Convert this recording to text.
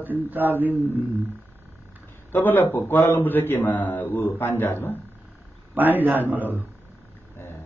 3-4 दिन। तपाईँलाई कुआलालम्पुर चाहिँ केमा, ऊ पानी जहाजमा? पानी जहाजमा लग्यो। ए।